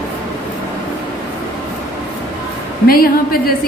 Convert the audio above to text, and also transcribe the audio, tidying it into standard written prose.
मैं यहाँ पर जैसे